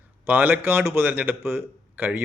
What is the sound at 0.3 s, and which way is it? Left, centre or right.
Speech, right.